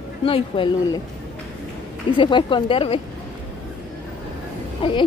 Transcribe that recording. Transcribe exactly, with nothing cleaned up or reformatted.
No, y fue Lule. Y se fue a esconder, ve. Ay, ay.